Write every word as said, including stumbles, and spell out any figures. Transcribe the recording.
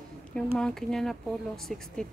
Yung mga ganyan na polo, sixty.